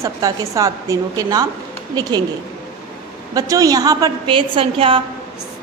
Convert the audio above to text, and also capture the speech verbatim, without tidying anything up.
सप्ताह के सात दिनों के नाम लिखेंगे। बच्चों, यहाँ पर पेज संख्या।